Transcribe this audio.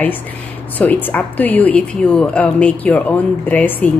So it's up to you if you make your own dressing.